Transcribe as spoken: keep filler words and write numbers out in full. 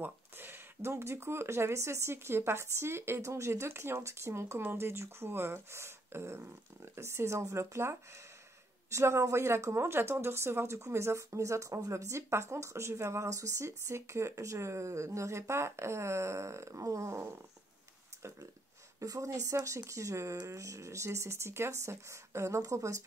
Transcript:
Donc du coup, j'avais ceci qui est parti et donc j'ai deux clientes qui m'ont commandé du coup euh, euh, ces enveloppes-là. Je leur ai envoyé la commande, j'attends de recevoir du coup mes, offres, mes autres enveloppes zip. Par contre, je vais avoir un souci, c'est que je n'aurai pas euh, mon... Le fournisseur chez qui je, je, j'ai ces stickers euh, n'en propose pas.